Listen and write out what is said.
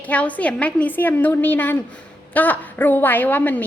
แคลเซียมแมกนีเซียมนู่นนี่นั่น ก็รู้ไว้ว่ามันมี